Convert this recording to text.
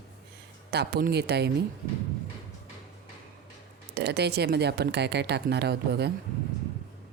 तापून घेत आहे मी. तर आता याच्यामध्ये आपण काय काय टाकणार आहोत बघा.